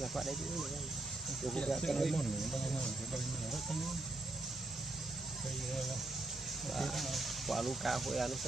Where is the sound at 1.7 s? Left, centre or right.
Centre.